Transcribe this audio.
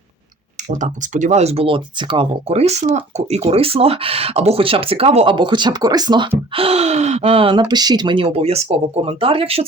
Отак от, сподіваюсь, було цікаво, корисно і корисно, або хоча б цікаво, або хоча б корисно. Напишіть мені обов'язково коментар, якщо